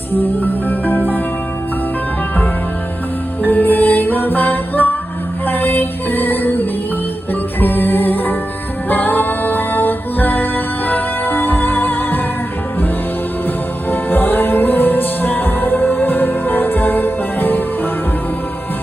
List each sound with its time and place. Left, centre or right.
0.7 s music: left
3.4 s music: left
13.9 s music: left